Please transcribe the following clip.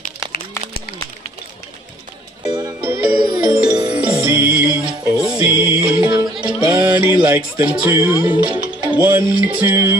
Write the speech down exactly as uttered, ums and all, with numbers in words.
See, see, Bunny likes them too. One, two.